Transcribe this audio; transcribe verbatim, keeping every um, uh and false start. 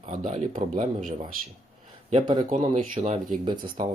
А далі проблеми вже ваші. Я переконаний, що навіть якби це стало.